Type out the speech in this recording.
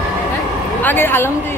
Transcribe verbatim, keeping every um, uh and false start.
আগে আলহামদুলিল্লাহ।